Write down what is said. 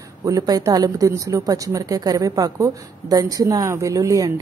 ఉల్లిపాయ తాలింపు దినుసులు, పచ్చిమిరకాయ, కరివేపాకు, దంచిన వెల్లుల్లి అండి.